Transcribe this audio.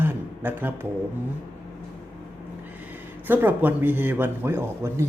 านนะครับผม สำหรับวันมีเฮวันหวยออกวันนี้